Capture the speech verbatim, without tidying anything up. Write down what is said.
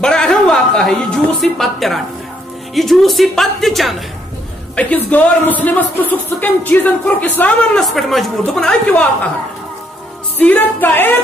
बड़ा अहम वाक़ा है। ये जूस ही पत्ते रटना, ये जूस ही पत्ते चन। अकिस गैर मुस्लिमस पृसुक ژٕ कम चीजन कोरुक इस्लाम अनस पे मजबूर, दोपन अकि वाक़ा सीरत का एक।